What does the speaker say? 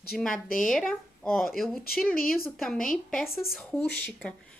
De madeira, ó, eu utilizo também peças rústicas.